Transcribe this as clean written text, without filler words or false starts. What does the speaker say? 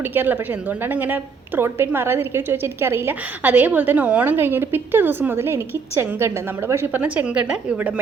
കുടിക്കാറില്ല. പക്ഷേ എന്തുകൊണ്ടാണ് ഇങ്ങനെ ത്രോട്ട് പെയിൻ മാറാതിരിക്കുന്നത് ചോദിച്ചാൽ എനിക്കറിയില്ല. അതേപോലെ തന്നെ ഓണം കഴിഞ്ഞിട്ട് പിറ്റേ ദിവസം മുതൽ എനിക്ക് ചെങ്കണ്ണ്, നമ്മുടെ ഭാഷയിൽ പറഞ്ഞ ചെങ്കണ്ണ്, ഇവിടെ.